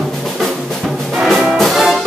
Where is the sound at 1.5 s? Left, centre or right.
Centre.